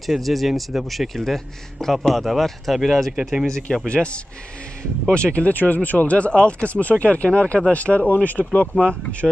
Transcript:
Edeceğiz. Yenisi de bu şekilde. Kapağı da var. Tabi birazcık da temizlik yapacağız. O şekilde çözmüş olacağız. Alt kısmı sökerken arkadaşlar 13'lük lokma şöyle.